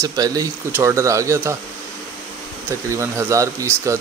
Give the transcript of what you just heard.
से पहले ही कुछ ऑर्डर आ गया था, तकरीबन 1000 पीस का।